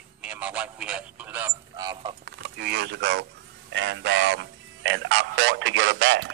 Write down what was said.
Me and my wife, we had split up a few years ago, and I fought to get her back.